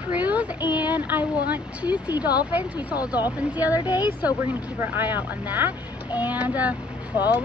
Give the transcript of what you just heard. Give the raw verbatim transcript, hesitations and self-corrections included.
Cruise, and I want to see dolphins. We saw dolphins the other day, so we're gonna keep our eye out on that and uh, follow.